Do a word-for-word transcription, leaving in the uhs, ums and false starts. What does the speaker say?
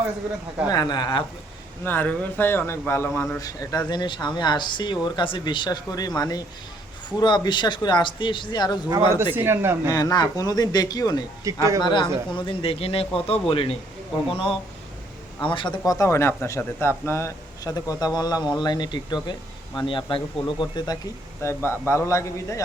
কাছে করে থাকা। না না আপ- না, রুবেল ভাই অনেক ভালো মানুষ। এটা জিনিস আমি আসছি ওর কাছে বিশ্বাস করি, মানে পুরো বিশ্বাস করে আসতে এসেছি আরো জোরবার থেকে। আমার তো চিনেন না আপনি। হ্যাঁ, না কোনোদিন দেখিও নেই আপনারা, আমি টিকটকে বলেছে। কোনোদিন দেখি নাই, কত বলিনি, কখনো আমার সাথে কথা হয় না আপনার সাথে। তা আপনার সাথে কথা বললাম অনলাইনে টিকটকে, মানে আপনাকে ফলো করতে থাকি, তাই বা- ভালো লাগে বিদায়।